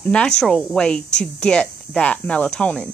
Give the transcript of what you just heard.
Natural way to get that melatonin.